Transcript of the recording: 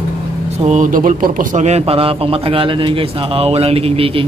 So double purpose talaga yan para pang matagalan na yun guys, na walang leaking-leaking.